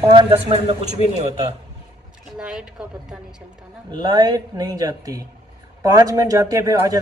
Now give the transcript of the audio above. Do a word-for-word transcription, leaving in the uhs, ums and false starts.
पाँच दस मिनट में कुछ भी नहीं होता। लाइट का पता नहीं चलता ना। लाइट नहीं जाती, पाँच मिनट जाती है फिर आ जाती।